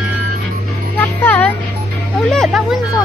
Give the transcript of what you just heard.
You had fun? Oh look, that one's on.